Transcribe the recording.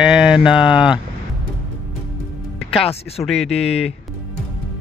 And the cast is already.